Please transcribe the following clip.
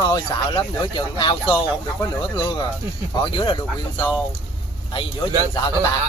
Thôi sợ lắm, nửa chừng ao xô không được có nửa lương à, còn dưới là được nguyên xô. Tại vì giữa chừng sợ cái bạc.